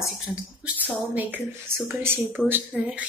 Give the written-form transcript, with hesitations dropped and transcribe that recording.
E portanto, óculos de sol, make super simples, né?